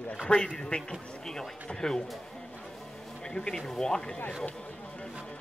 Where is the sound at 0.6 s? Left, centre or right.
Centre.